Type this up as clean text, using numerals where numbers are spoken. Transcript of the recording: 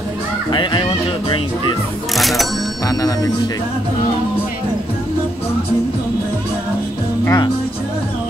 I want to drink this banana milkshake. 아.